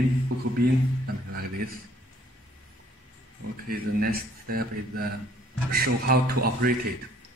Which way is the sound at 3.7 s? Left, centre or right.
Right.